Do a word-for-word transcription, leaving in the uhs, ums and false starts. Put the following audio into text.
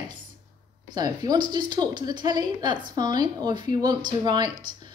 So if you want to just talk to the telly, that's fine. Or if you want to write